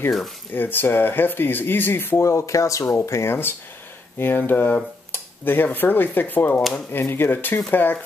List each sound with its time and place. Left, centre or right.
0.6 s speech: left
2.2 s speech: left
3.1 s speech: left
5.1 s cutlery: left
6.9 s speech: left